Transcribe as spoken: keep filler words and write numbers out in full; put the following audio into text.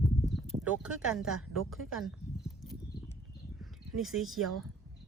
ดกคือกันจ้ะ ดกคือกัน นี่สีเขียว